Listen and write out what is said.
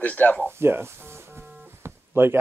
This devil. Yeah. Like,